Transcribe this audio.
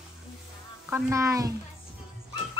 Con nai.